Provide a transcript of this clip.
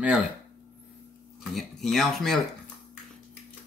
Smell it. Can y'all smell it?